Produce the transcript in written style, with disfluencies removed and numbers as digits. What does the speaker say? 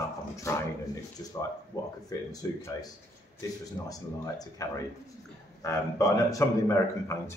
Up on the train, and it was just like what I could fit in the suitcase. This was nice and light to carry. But I know some of the American painters.